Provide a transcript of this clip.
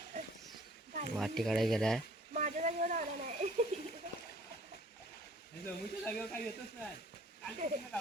वाटी काढायला गेलाय. माझ्या जागेवर आला नाही.